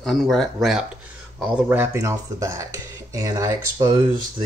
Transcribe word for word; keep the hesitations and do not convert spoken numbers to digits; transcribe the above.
Unwrapped all the wrapping off the back, and I exposed the